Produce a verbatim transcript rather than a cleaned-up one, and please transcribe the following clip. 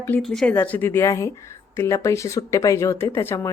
आपली इथली शेजारची दिदी आहे, तिला पैसे सुट्टे पाहिजे होते, त्याच्यामुळे.